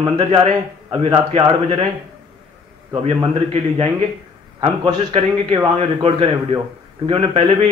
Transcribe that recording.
मंदिर जा रहे हैं, अभी रात के 8 बज रहे हैं, तो अभी हम मंदिर के लिए जाएंगे। हम कोशिश करेंगे कि वहाँ रिकॉर्ड करें वीडियो, क्योंकि हमने पहले भी।